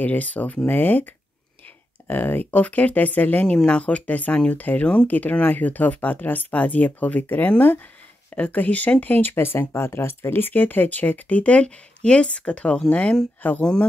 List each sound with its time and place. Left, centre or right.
0.0 s speech: left
0.7 s speech: left
2.0 s speech: left
2.6 s speech: left
9.4 s speech: left